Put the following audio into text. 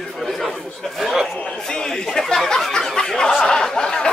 Sì.